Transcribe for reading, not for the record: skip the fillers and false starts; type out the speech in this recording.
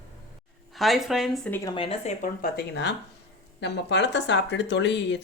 Hi friends, இன்றைக்கி நம்ம என்ன செய்ய போகிறோம்னு பார்த்தீங்கன்னா, நம்ம பழத்தை சாப்பிட்டுட்டு தொலி.